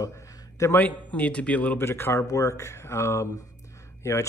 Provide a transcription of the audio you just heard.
There might need to be a little bit of carb work. You know, I